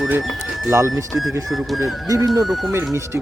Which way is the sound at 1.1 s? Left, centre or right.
Centre.